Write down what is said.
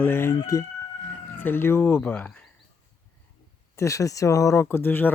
Маленькі. Це Люба. Ти щось цього року дуже.